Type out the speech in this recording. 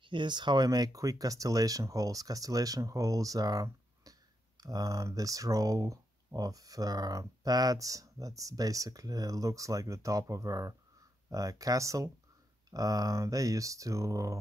Here's how I make quick castellation holes. Castellation holes are this row of pads that basically looks like the top of a castle. They used to